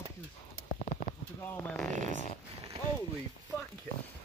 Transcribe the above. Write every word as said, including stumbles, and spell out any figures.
I forgot all my legs. Holy fuck.